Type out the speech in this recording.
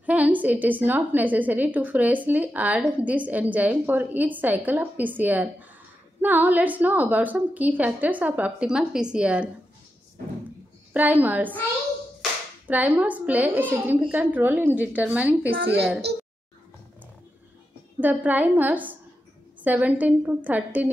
Hence, it is not necessary to freshly add this enzyme for each cycle of PCR. Now, let's know about some key factors of optimal PCR. Primers. Primers play a significant role in determining PCR. The primers 17 to 30.